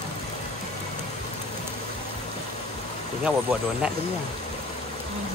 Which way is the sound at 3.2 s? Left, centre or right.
Centre.